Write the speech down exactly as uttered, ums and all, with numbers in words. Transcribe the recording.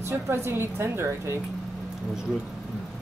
Surprisingly tender, actually. It was good.